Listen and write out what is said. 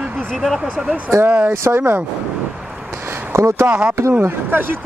Reduzida, ela começa a dançar. É, isso aí mesmo. Quando tá rápido, não.